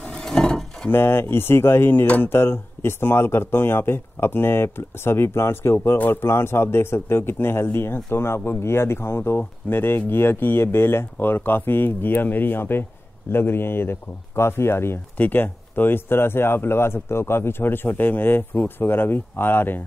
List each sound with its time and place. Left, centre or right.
0.0 s a sound: centre
0.8 s speech: left
15.1 s speech: left